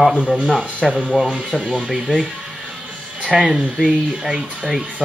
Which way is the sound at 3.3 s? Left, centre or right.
Centre.